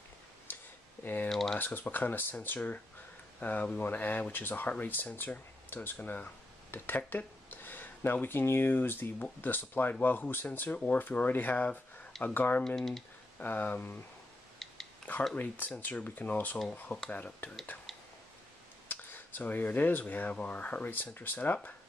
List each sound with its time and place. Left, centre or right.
0.5 s tick-tock: left
1.0 s typing: left
1.6 s speech: left
12.6 s speech: centre
13.4 s speech: left
14.6 s a sound: centre
15.3 s speech: left
17.9 s a sound: centre
18.9 s speech: left